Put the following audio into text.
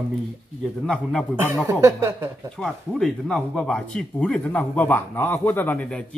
မံၤ ယတနၢ်ဟူနၢ်ပှ့ၤဘၣ်နီတခီဘၣ်နီၤ, ဆွၣ်ထူဒီးယတနၢ်ဟူဘၣ်ဘၣ်, ဆံၣ်ပူၤဒီးယတနၢ်ဟူဘၣ်ဘၣ်နီၤ. အဃိသတးဒီးန့ၣ်ဒီး စ့